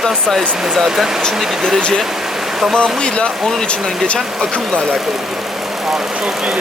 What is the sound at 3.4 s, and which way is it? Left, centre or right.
Speech, centre.